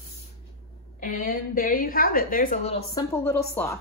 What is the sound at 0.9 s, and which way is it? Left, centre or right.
A woman's voice, left.